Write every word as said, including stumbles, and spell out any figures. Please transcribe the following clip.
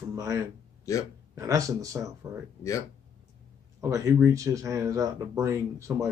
From Miami. Yep. Now that's in the South, right? Yep. Okay, he reached his hands out to bring somebody.